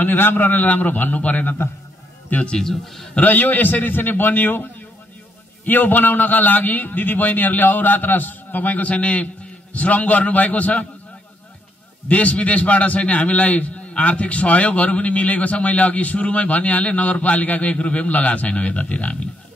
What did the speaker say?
अनि राम्रो राम्रो भन्नु परेन त, त्यो चिज हो। र यो यसरी चाहिँ बनियो। यो बनाउनका लागि दिदीबहिनीहरूले अहोरात्र तपाईँको चाहिँ नि श्रम गर्नुभएको छ। देश विदेशबाट चाहिँ हामीलाई आर्थिक सहयोगहरू पनि मिलेको छ। मैले अघि सुरुमै भनिहालेँ, नगरपालिकाको एक रुपियाँ पनि लगाएको छैनौँ यतातिर हामीले।